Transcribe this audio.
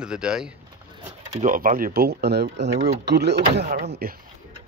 Of the day, you've got a valuable and a real good little car, haven't you?